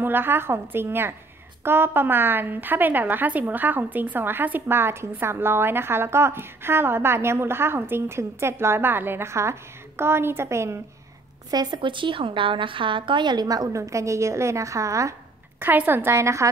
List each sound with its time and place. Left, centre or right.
0.0 s a woman's voice: right
11.5 s a woman's voice: right
13.2 s a woman's voice: right
15.6 s a woman's voice: right